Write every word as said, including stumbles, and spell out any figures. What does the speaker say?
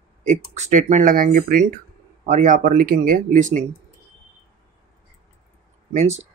एक स्टेटमेंट लगाएंगे प्रिंट और यहाँ पर लिखेंगे लिसनिंग, मीन्स।